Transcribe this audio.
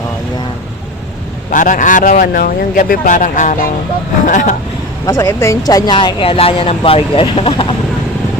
Oh, yan. Parang araw ano, yung gabi parang araw. Masakit na yung tiyan niya, kaya kailangan niya ng burger.